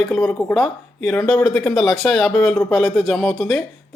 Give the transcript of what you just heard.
వరకు కూడా ఈ రెండో విడత కింద 1,50,000 రూపాయలు అయితే జమ అవుతుంది.